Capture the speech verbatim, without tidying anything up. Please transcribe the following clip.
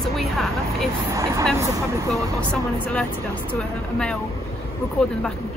That we have, if, if members of the public or, or someone has alerted us to a, a male recording the back of the